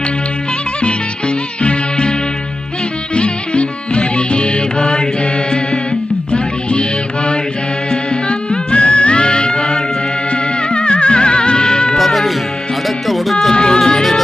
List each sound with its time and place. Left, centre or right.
1.6 s music: left
3.2 s music: left
6.3 s music: left
7.9 s music: left
11.9 s music: centre
13.5 s music: left